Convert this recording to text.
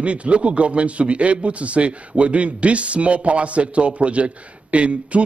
Need local governments to be able to say, we're doing this small power sector project in 2